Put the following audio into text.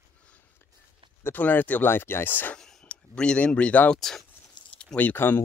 The polarity of life, guys. Breathe in, breathe out. Wave come,